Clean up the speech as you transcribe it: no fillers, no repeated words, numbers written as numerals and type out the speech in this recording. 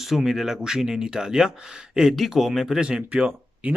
Costumi della cucina in Italia e di come, per esempio, i